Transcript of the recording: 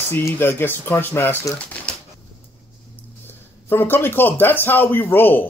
See, that gets the Crunchmaster. From a company called That's How We Roll.